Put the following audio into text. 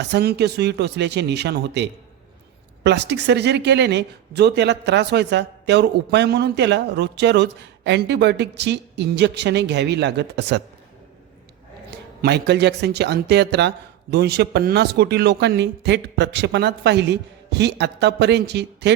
असंख्य सुई टोचल्याचे निशाण होते. प्लास्टिक सर्जरी केल्याने जो त्याला त्रास व्हायचा, त्यावर उपाय म्हणून त्याला रोजच्या रोज अँटीबायोटिकची इंजेक्शने घ्यावी लागत असत. मायकल जॅक्सनची अंत्ययात्रा 250 कोटी लोकांनी थेट प्रक्षेपणात पाहिली. ही आत्तापर्यंतची थेट.